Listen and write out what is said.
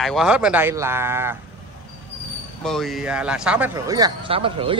Qua hết bên đây là 10 là 6,5 m nha, 6,5 m.